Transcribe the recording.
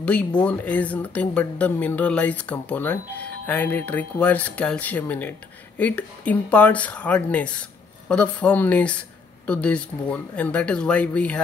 The bone is nothing but the mineralized component and it requires calcium in it. It imparts hardness or the firmness to this bone, and that is why we have.